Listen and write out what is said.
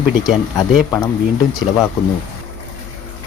പിടിക്കാൻ അതേ പണം വീണ്ടും ചിലവാക്കുന്നു.